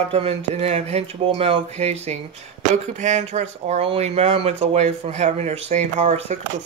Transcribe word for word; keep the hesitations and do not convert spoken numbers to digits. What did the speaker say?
Abdomen in an unpinchable metal casing. Goku Pan trucks are only moments away from having their same power six to